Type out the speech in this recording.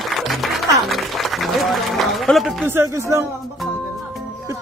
Wala, 15 seconds lang.